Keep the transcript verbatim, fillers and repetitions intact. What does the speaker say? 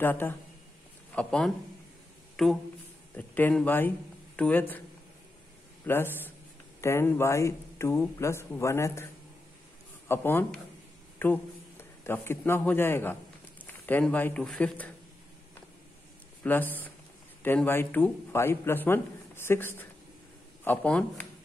Data upon two, तो ten by two eighth plus ten by two plus one eighth upon two. तो अब कितना हो जाएगा? Ten by two fifth plus ten by two five plus one six upon।